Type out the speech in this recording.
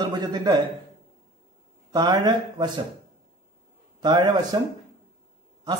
ചതുർഭുജത്തിന്റെ താഴെ വശം ആ.